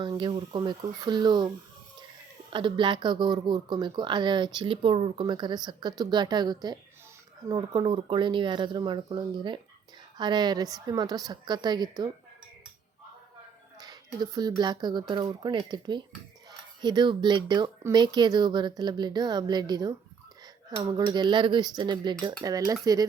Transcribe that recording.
ಹಂಗೆ ಹುರ್ಕೊಬೇಕು. ಫುಲ್ಲು ಅದು ಬ್ಲ್ಯಾಕ್ ಆಗೋವರೆಗೂ ಹುರ್ಕೊಬೇಕು. ಆದರೆ ಚಿಲ್ಲಿ ಪೌಡ್ರ್ ಹುರ್ಕೊಬೇಕಾದ್ರೆ ಸಖತ್ತು ಘಾಟಾಗುತ್ತೆ, ನೋಡ್ಕೊಂಡು ಹುರ್ಕೊಳ್ಳಿ ನೀವು ಯಾರಾದರೂ ಮಾಡ್ಕೊಳ್ಳೋಂಗಿದ್ರೆ. ಆದರೆ ರೆಸಿಪಿ ಮಾತ್ರ ಸಖತ್ತಾಗಿತ್ತು. ಇದು ಫುಲ್ ಬ್ಲ್ಯಾಕ್ ಆಗೋ ಥರ ಹುರ್ಕೊಂಡು ಎತ್ತಿಟ್ವಿ. ಇದು ಬ್ಲೆಡ್ಡು, ಮೇಕೆದು ಬರುತ್ತಲ್ಲ ಬ್ಲೆಡ್ಡು, ಆ ಬ್ಲೆಡ್ ಇದು. ಮಗಳಿಗೆಲ್ಲರಿಗೂ ಇಷ್ಟನೇ ಬ್ಲೆಡ್ಡು. ನಾವೆಲ್ಲ ಸೇರಿ.